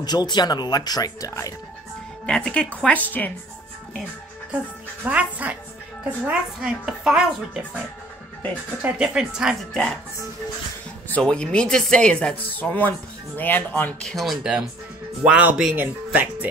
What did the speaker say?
Jolteon and Electrike died? That's a good question. And because last time the files were different, which had different times of deaths. So what you mean to say is that someone planned on killing them while being infected.